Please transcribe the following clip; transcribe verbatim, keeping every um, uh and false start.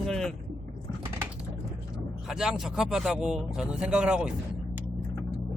가장 적합하다고 저는 생각을 하고 있습니다.